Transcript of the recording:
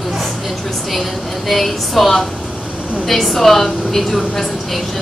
Was interesting, and they saw me do a presentation.